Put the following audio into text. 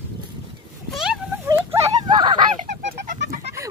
Niye bunun bıyıkları var?